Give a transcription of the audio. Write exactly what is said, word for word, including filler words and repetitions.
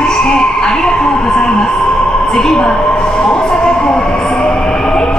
してありがとうございます。次は大阪港です。